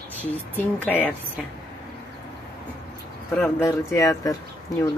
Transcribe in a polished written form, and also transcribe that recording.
Чистенькая вся. Правда, радиатор не